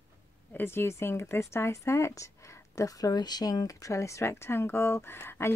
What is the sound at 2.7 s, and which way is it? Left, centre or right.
Speech, left.